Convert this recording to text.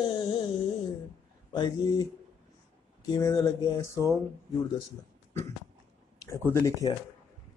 भाई जी, किवें दा लग्गेआ सॉन्ग जरूर दस्सना, खुद लिखेआ।